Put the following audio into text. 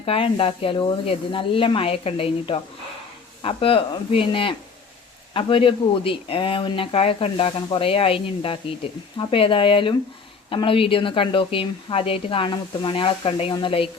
കായ ഉണ്ടാക്കിയാലോ എന്ന് കരുതി. നല്ല മഴയൊക്കെ ഉണ്ടായിന് കേട്ടോ. അപ്പോൾ പിന്നെ ഒരു പൂതി ഉന്നക്കായൊക്കെ ഉണ്ടാക്കണം, കുറേ ആയിന് ഉണ്ടാക്കിയിട്ട്. അപ്പോൾ ഏതായാലും നമ്മളെ വീഡിയോ ഒന്ന് കണ്ടുനോക്കുകയും ആദ്യമായിട്ട് കാണുന്ന മുത്തുമണികളൊക്കെ ഉണ്ടെങ്കിൽ ഒന്ന് ലൈക്ക്.